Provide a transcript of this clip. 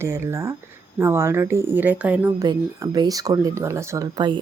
ಎಲ್ಲ. ನಾವು ಆಲ್ರೆಡಿ ಹೀರೆಕಾಯಿನೂ ಬೇಯಿಸ್ಕೊಂಡಿದ್ವಲ್ಲ ಸ್ವಲ್ಪ.